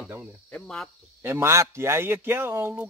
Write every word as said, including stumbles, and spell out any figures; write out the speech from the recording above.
Né? É mato. É mato. E aí aqui é um lugar.